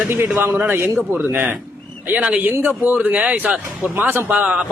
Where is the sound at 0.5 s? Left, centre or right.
Right.